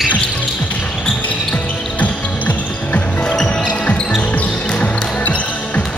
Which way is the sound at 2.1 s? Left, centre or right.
Left.